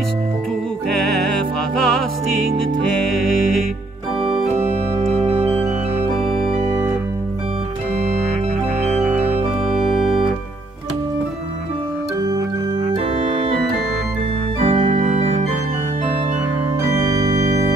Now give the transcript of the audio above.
To everlasting day.